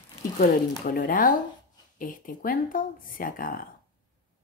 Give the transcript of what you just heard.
Y colorín colorado, este cuento se ha acabado.